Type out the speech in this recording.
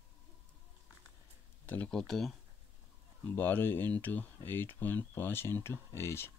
তাহলে কত? 12 into 8.5 into H.